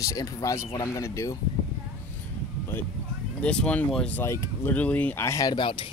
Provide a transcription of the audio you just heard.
Just improvise of what I'm gonna do. But this one was like literally I had about